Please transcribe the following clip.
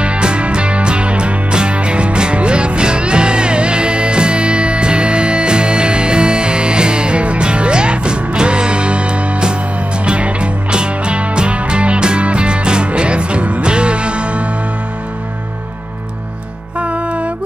If you live, if you live, if you live, I will.